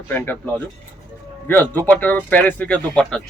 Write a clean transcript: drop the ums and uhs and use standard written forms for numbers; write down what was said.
Pant আর palazzo. Viewers, dupatta হবে Paris সিল্কের দুপাট্টা।